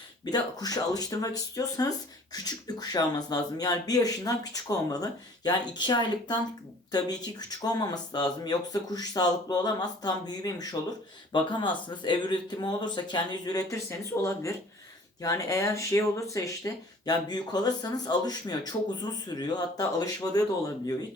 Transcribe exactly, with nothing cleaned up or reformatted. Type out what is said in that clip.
Bir de kuşu alıştırmak istiyorsanız küçük bir kuş almanız lazım. Yani bir yaşından küçük olmalı. Yani iki aylıktan tabii ki küçük olmaması lazım. Yoksa kuş sağlıklı olamaz. Tam büyümemiş olur. Bakamazsınız. Ev üretimi olursa kendiniz üretirseniz olabilir. Yani eğer şey olursa işte, yani büyük alırsanız alışmıyor. Çok uzun sürüyor. Hatta alışmadığı da olabiliyor hiç.